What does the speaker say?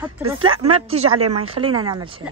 بس لا ما بتيجي عليه مي، خلينا نعمل شيء.